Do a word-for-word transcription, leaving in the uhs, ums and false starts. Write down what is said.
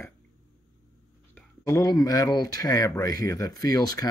A little metal tab right here that feels kind